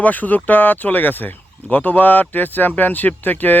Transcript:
আবার সুযোগটা চলে গেছে। গতবার টেস্ট চ্যাম্পিয়নশিপ থেকে।